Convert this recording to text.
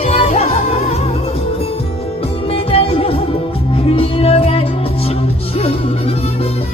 매달려 흘러간 청춘.